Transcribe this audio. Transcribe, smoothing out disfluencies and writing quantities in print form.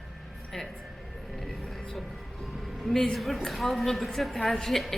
Evet. Çok mecbur kalmadıkça tercih.